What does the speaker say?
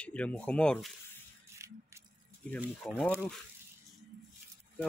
Ile muchomorów. Ile muchomorów.